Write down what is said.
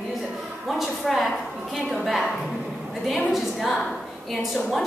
Use it. Once you frack, you can't go back. The damage is done. And so once